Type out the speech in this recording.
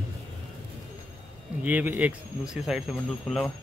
ये भी एक दूसरी साइड से बंडल खुला हुआ।